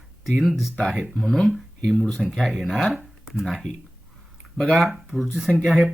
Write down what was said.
3 दिसत आहेत, म्हणून ही मूळ संख्या येणार नाही. बघा, पुढची संख्या आहे.